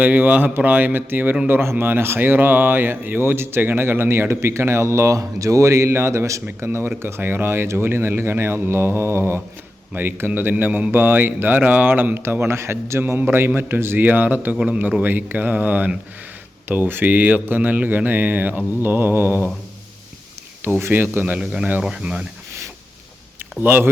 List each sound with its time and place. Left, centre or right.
0.0 s speech: right
13.1 s speech: right
20.8 s speech: right
21.3 s speech: centre
23.6 s speech: right